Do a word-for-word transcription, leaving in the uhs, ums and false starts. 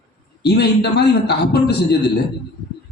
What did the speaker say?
இவன் இந்த மாதிரி இவன் தகப்பனுக்கு செஞ்சதில்லை.